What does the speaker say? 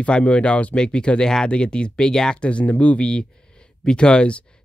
$5 million to make because they had to get these big actors in the movie because